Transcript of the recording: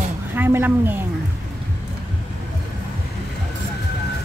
25.000.